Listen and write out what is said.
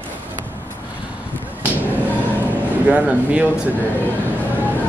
We got a meal today.